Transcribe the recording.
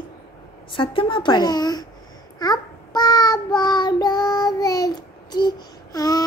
சத்தமா பாடு. அப்பா.